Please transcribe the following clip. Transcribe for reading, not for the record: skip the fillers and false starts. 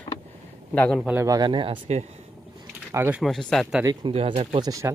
Dragon ফলের বাগানে। আজকে আগস্ট মাসের 4 তারিখ 2025 সাল।